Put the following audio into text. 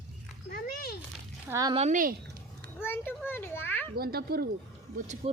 Mummy. గుంత పురుగు, బొచ్చు పురుగు.